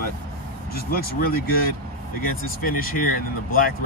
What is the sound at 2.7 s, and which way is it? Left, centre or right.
Speech, left.